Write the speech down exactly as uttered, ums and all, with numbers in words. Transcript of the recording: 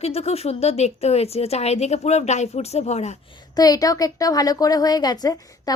কিন্তু খুব সুন্দর দেখতে হয়েছিল, চারিদিকে পুরো ড্রাই ফ্রুটসে ভরা। তো এটাও কেকটা ভালো করে হয়ে গেছে। তা।